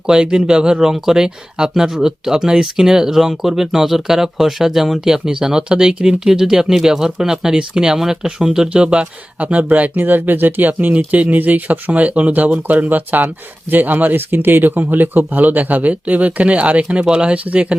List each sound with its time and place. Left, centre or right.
0.1 s speech: centre